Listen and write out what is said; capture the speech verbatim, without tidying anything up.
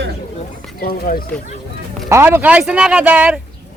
Bal kayısı. Abi kayısı ne kadar?